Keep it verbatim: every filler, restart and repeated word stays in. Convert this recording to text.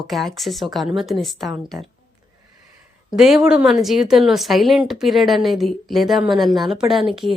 ఒక యాక్సెస్, ఒక అనుమతిని ఇస్తూ ఉంటారు. దేవుడు మన జీవితంలో సైలెంట్ పీరియడ్ అనేది లేదా మనల్ని నలపడానికి.